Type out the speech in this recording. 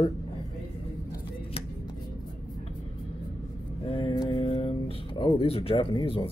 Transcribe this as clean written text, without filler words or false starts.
And, oh, these are Japanese ones.